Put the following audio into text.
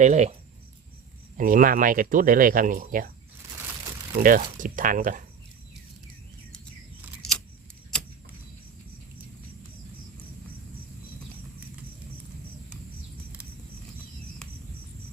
ได้เลย อันนี้มาใหม่ก็จุดได้เลยครับนี่เดี๋ยว เด้อคลิปทันก่อน